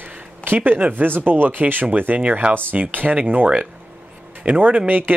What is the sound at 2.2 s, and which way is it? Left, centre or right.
Speech, right.